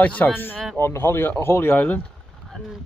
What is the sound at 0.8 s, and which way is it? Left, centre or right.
Speech, left.